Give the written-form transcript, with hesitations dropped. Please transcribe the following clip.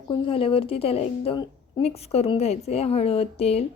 टाकून झाल्यावरती त्याला एकदम मिक्स करून घ्यायचं आहे हळद, तेल.